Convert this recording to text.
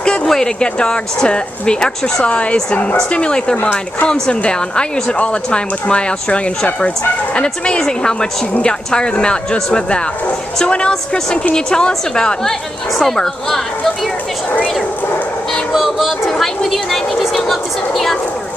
Good way to get dogs to be exercised and stimulate their mind. It calms them down. I use it all the time with my Australian Shepherds, and it's amazing how much you can tire them out just with that. So what else, Kristen, can you tell us about Homer? A lot. He'll be your official greeter. He will love to hike with you, and I think he's going to love to sit with you afterwards.